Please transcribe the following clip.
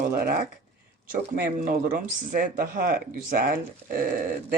Olarak çok memnun olurum. Size daha güzel.